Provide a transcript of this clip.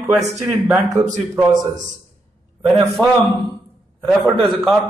Question in bankruptcy process, when a firm referred to as a